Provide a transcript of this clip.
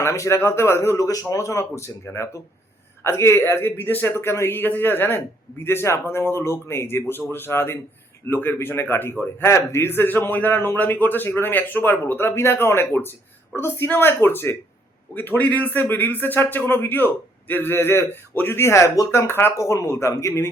আমি সেটা হতে পারে, কিন্তু লোকের সমালোচনা করছেন কেন এত? আজকে আজকে বিদেশে এত কেন এগিয়ে গেছে যা জানেন? বিদেশে আপনাদের মতো লোক নেই যে বসে বসে সারাদিন লোকের পিছনে কাঠি করে। হ্যাঁ, রিলসে যেসব মহিলারা নোংরামি করছে সেগুলো আমি 100 বার বলবো, তারা বিনা কারণে করছে। ওরা তো সিনেমায় করছে, ও কি থোড়ি রিলসে রিলসে ছাড়ছে কোনো ভিডিও? যে যে ও যদি, হ্যাঁ বলতাম খারাপ কখন বলতাম কি মিমি।